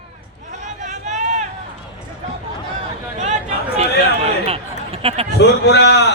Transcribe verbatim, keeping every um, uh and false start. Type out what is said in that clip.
Surpura.